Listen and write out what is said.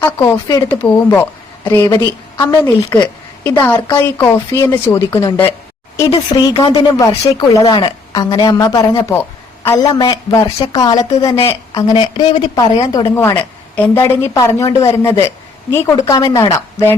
ആ കോഫി എടുത്ത് പോകുമ്പോ രേവതി, അമ്മ നിൽക്ക്, ഇതാർക്കാ ഈ കോഫി എന്ന് ചോദിക്കുന്നുണ്ട്. ഇത് ശ്രീകാന്തിനും വർഷയ്ക്കുള്ളതാണ്. അങ്ങനെ അമ്മ പറഞ്ഞപ്പോ അല്ലമ്മേ, വർഷക്കാലത്ത് തന്നെ അങ്ങനെ രേവതി പറയാൻ തുടങ്ങുവാണ്. എന്താടി നീ പറഞ്ഞോണ്ട് വരുന്നത്? നീ കൊടുക്കാമെന്നാണോ? വേണ്ട.